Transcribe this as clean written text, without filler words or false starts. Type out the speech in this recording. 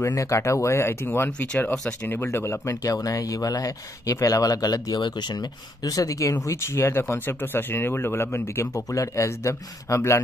ने काटा हुआ है। I think one feature of sustainable development क्या होना है, ये वाला है, ये पहला वाला गलत दिया हुआ है क्वेश्चन में। दूसरा देखिए, in which year the concept of sustainable development became popular as the